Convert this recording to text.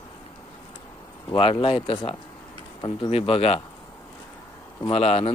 वाढला आहे तसा, पण तुम्ही बघा, तुम्हाला आनंद.